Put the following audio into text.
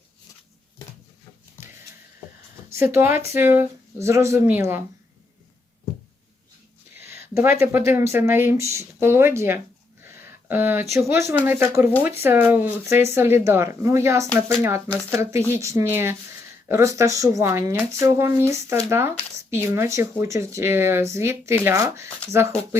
Ситуацію зрозуміло. Давайте подивимося на іншій колоді. Чого ж вони так рвуться у цей Соледар? Ну, ясно, понятно, стратегічні розташування цього міста, да? З півночі хочуть звідтиля захопити.